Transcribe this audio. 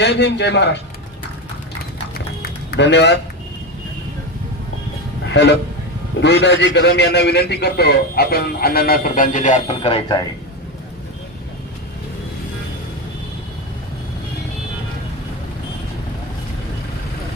जय भीम, जय महाराष्ट्र. धन्यवाद. हॅलो, रोहिदाजी कदम यांना विनंती करतो, आपण अण्णांना श्रद्धांजली अर्पण करायचं आहे.